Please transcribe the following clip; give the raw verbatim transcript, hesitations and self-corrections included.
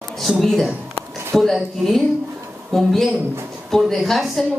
Su vida, por adquirir un bien, por dejárselo.